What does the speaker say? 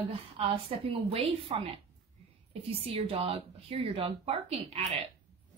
Stepping away from it if you see your dog, hear your dog barking at it.